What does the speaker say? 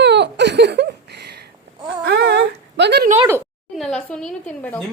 ಬಂಗಾರ ನೋಡು ತಿನ್ನಲ್ಲ, ಸೊ ನೀನು ತಿನ್ಬೇಡ.